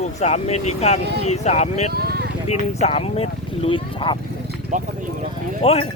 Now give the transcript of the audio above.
ก3 เมตรอีกข้างที3 เมตร ดิน3 เมตรลุย3 บล็อกเขาไม่อยู่หรอก โอ้ย